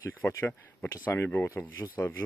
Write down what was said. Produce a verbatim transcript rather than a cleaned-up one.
Kwocie, bo czasami było to wrzuca, wrzuca.